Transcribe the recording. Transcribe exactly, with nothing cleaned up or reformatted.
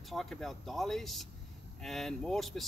Talk about dollies and more specifically.